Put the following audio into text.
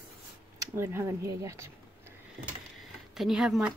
I don't have it here yet. Then you have my